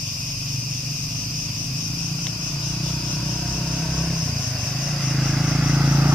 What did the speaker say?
(no speech)